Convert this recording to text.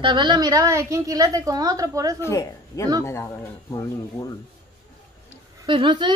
Tal vez la miraba de aquí en Quilete con otro, por eso. ¿Qué? Yo no me daba con ninguno. Pues no estoy.